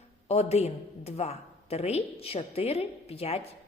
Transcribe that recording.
1, 2, 3, 4, 5.